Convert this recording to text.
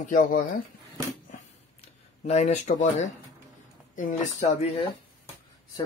किया हुआ है, 9 स्टॉपर है, इंग्लिश चाबी है।